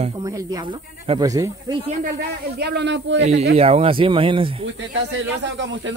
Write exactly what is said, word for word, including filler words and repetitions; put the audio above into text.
¿Cómo es el diablo? Eh, pues sí. Y siendo el, el diablo no se pudo defender. Y, y aún así, imagínese. Usted está celosa como usted no.